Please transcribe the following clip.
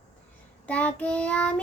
তাকে আমি।